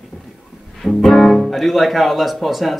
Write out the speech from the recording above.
I do like how a Les Paul sounds.